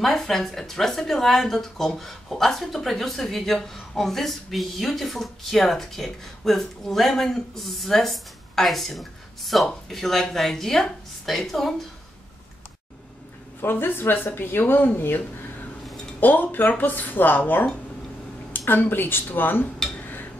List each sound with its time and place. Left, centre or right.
0.0 s speech: centre
13.6 s speech: left
18.7 s speech: left